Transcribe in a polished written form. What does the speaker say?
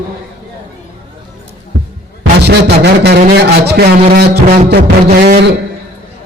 পাশে থাকার কারণে আজকে আমরা চূড়ান্ত পর্যায়ের।